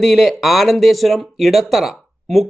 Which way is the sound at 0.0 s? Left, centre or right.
Centre.